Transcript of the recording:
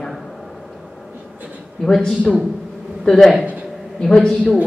样？你会嫉妒，对不对？你会嫉妒。